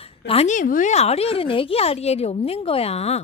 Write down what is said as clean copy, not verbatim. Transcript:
아니, 왜 아리엘은 애기 아리엘이 없는 거야?